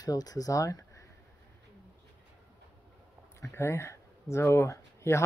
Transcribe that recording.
Väl to sajen. Okay, soo, hia.